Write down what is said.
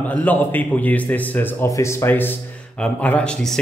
A lot of people use this as office space. I've actually seen